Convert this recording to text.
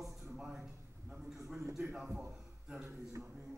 To the mic, you know what I mean? Because when you did, I thought, there it is, you know what I mean?